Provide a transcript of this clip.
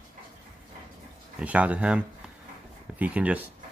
And shout out to him. If he can just